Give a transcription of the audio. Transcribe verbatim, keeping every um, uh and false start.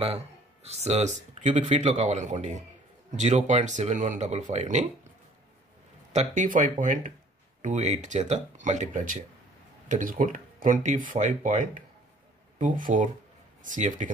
Cubic ఫీట్లో కావాలనుకోండి, zero point seven one double ఫైవ్ని thirty five point two eight చేత multiply చేయాలి. That is equal twenty five point two four C F T.